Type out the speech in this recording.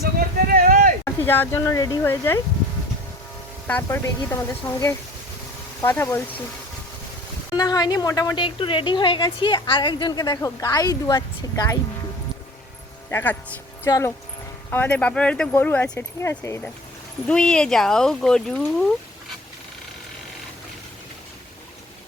মাঠে যাওয়ার জন্য রেডি হয়ে যাই, তারপর বেরিয়ে তোমাদের সঙ্গে কথা বলছি। না হয়নি, মোটামুটি একটু রেডি হয়ে গেছি। আর একজনকে দেখো গাই দুয়াচ্ছে, গাই দেখাচ্ছি, চলো। আমাদের বাপের বাড়িতে গরু আছে, ঠিক আছে? এই দেখো, দুইয়ে যাও গরু।